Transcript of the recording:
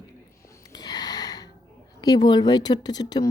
কি বলবো, এই ছোট্ট ছোট্ট।